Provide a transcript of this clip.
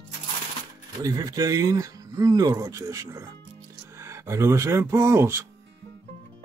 2015, no rotation error. Another St. Paul's.